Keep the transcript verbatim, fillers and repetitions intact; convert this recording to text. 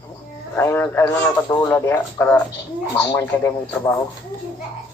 Ay, ay lang ang padula diha para mahuman ka diha mong trabaho.